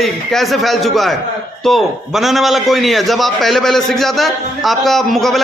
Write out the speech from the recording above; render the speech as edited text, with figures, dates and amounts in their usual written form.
कैसे फैल चुका है, तो बनाने वाला कोई नहीं है। जब आप पहले पहले सीख जाते हैं, आपका मुकाबला।